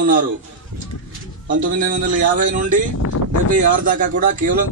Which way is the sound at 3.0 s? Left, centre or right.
Left.